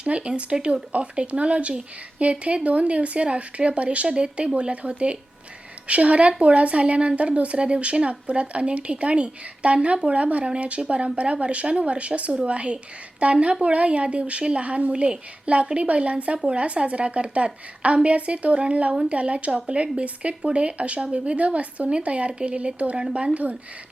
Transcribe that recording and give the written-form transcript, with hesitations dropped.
Institute of technology येथे 2 दिवसीय राष्ट्रीय परिषदेत ते बोलत होते. शहरात पोळा झाल्यानंतर दुसऱ्या दिवशी नागपुरात अनेक ठिकाणी तान्हा पोळा भरवण्याची परंपरा वर्षानुवर्ष सुरू आहे. तान्हा पोळा या दिवशी लहान मुले लाकडी बैलांचा पोळा साजरा करतात. आंब्याचे तोरण लावून त्याला चॉकलेट, बिस्किट पुडे अशा विविध वस्तूंनी तयार केलेले तोरण बांधून.